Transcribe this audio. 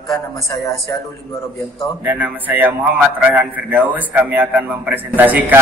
Nama saya Syalu Lindua Robianto. Dan nama saya Muhammad Raihan Firdaus. Kami akan mempresentasikan